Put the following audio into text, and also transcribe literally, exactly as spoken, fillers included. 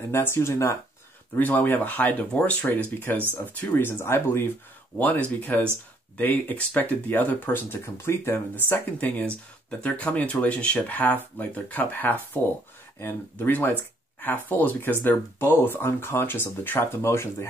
And that's usually not the reason why we have a high divorce rate is because of two reasons. I believe one is because they expected the other person to complete them. And the second thing is that they're coming into a relationship half, like their cup half full. And the reason why it's half full is because they're both unconscious of the trapped emotions they